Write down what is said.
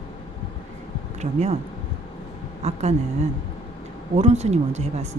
그러면 아까는 오른손이 먼저 해봤으니까.